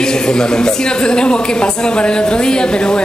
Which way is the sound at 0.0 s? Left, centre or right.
Centre.